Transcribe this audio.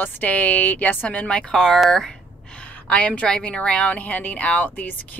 Estate. Yes, I'm in my car. I am driving around handing out these